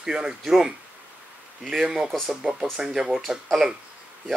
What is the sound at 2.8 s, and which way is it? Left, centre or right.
Speech, centre.